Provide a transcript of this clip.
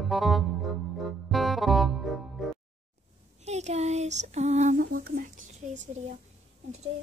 Hey guys, welcome back to today's video. In today's